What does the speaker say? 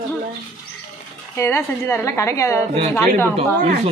ஏதாவது செஞ்சு தரல கடைக்கு. சாப்பிட்டு வாங்கப்பா.